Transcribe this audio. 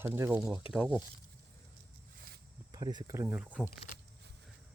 단재가 온 것 같기도 하고, 이파리 색깔은 이렇고.